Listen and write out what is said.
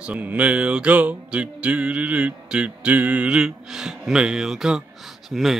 Some mail call, do do do do do do do. Mail call, mail.